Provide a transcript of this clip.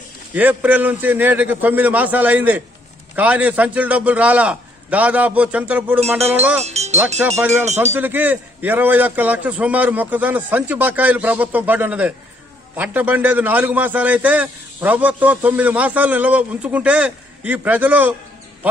April నుంచి నేటికి 9 మాసాలు అయింది, కానీ సంచుల డబ్బులు రాలా. దాదాపు చింతలపూడి మండలంలో 1,10,000 సంచులకి 21 లక్ష సుమారు మొక్కజొన్న సంచి బకాయిలు ప్రభుత్వం పడి ఉన్నది. పంట పండేది 4 మాసాలైతే ప్రభుత్వం 9 మాసాలు నిల్వ ఉంచుకుంటే ఈ ప్రజలు.